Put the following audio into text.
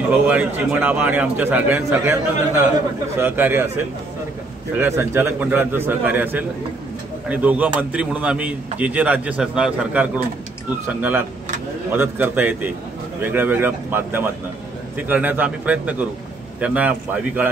भाऊ आणि चिमण आबा आणि आमच्या सगळ्यांचं त्यांना सहकार्य असेल, सगळ्या संचालक मंडळांचं सहकार्य असेल आणि दोघं मंत्री म्हणून आम्ही जे जे राज्य सरकारकडून दूध संघाला मदत करता येते वेगळ्या वेगळ्या माध्यमातून ते करण्याचा आम्ही प्रयत्न करू. त्यांना भावी काळात.